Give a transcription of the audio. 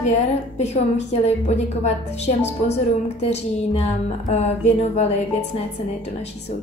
Závěr bychom chtěli poděkovat všem sponzorům, kteří nám věnovali věcné ceny do naší soutěže.